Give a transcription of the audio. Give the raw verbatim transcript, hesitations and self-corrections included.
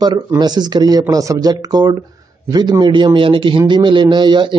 पर मैसेज करिए अपना subject code with medium, यानी कि हिंदी में लेना है या।